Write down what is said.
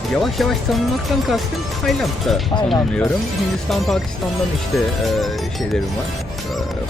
Yavaş yavaş tanınmaktan kastım Tayland'da tanınıyorum. Hindistan, Pakistan'dan işte şeylerim var.